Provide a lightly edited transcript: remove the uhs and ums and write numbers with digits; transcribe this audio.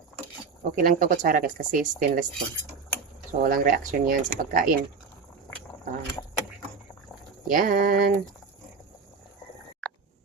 Okay lang itong kutsara, guys, kasi stainless to. So, walang reaction yan sa pagkain. Yan.